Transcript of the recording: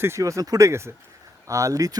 60% ফুটে গেছে। আর লিচু।